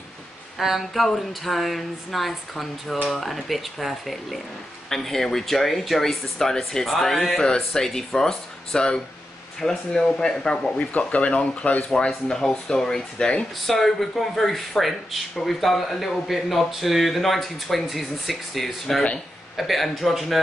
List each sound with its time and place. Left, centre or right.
0.6 s a man's voice: centre; by 11.8 s left
12.3 s a man's voice: centre